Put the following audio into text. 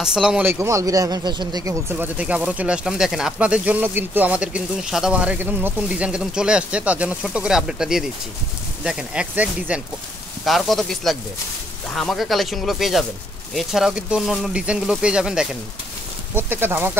আসসালামু আলাইকুম, Alvira haven fashion থেকে হোলসেল বাজার থেকে আবারও চলে আসলাম। দেখেন আপনাদের জন্য কিন্তু আমাদের কিন্তু সাদাবাহারের কিন্তু নতুন ডিজাইন কিন্তু চলে আসছে, তার জন্য ছোট্ট করে আপডেটটা দিয়ে দিচ্ছি। দেখেন একজ্যাক্ট ডিজাইন, কার কত পিস লাগবে ধামাকা কালেকশনগুলো পেয়ে যাবেন। এছাড়াও কিন্তু অন্য অন্য ডিজাইনগুলো পেয়ে যাবেন। দেখেন প্রত্যেকটা ধামাকা।